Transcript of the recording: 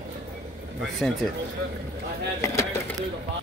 They sent it.